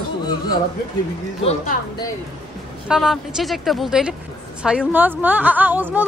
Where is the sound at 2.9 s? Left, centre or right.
Centre.